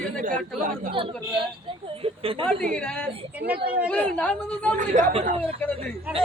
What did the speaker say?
மாட்டீங்கிற. நான் வந்து தான் உன்னை காப்பாற்றுவது இருக்கிறது.